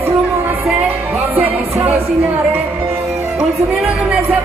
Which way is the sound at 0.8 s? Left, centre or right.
Right.